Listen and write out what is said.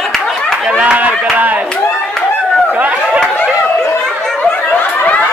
Kalahngan, kalahngan.